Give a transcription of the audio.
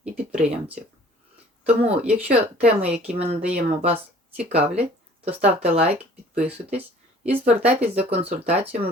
і підприємців. Тому, якщо теми, які ми надаємо, вас цікавлять, то ставте лайки, підписуйтесь і звертайтесь за консультаціями.